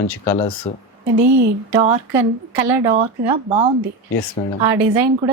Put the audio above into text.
మంచి కలర్స్. ఇది dark and colour dark గా బాగుంది. Yes madam. ఆ డిజైన్ కూడా.